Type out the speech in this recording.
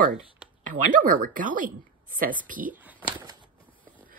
I wonder where we're going, says Pete.